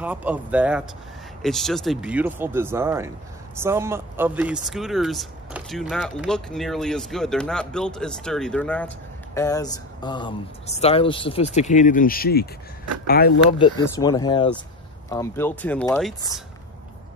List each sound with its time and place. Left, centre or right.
0.0 s speech: centre; by 13.3 s left
13.6 s speech: centre